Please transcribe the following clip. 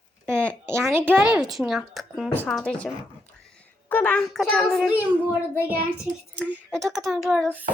Yani görev için yaptık bunu sadece. Ben hakikaten böyle Şanslıyım bu arada gerçekten. Evet, hakikaten bu arada.